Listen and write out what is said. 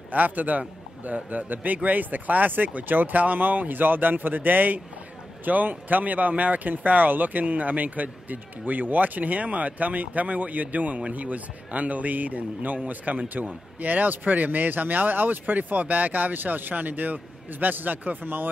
After the big race, the Classic with Joe Talamo, he's all done for the day. Joe, tell me about American Pharoah. Looking, I mean, were you watching him? Or tell me what you're doing when he was on the lead and no one was coming to him. Yeah, that was pretty amazing. I mean, I was pretty far back. Obviously, I was trying to do as best as I could for my